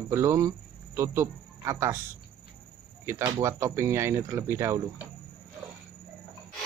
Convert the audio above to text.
Sebelum tutup atas, kita buat toppingnya ini terlebih dahulu.